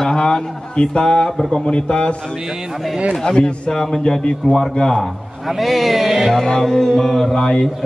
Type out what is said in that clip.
Mudah-mudahan kita berkomunitas bisa menjadi keluarga dalam meraih.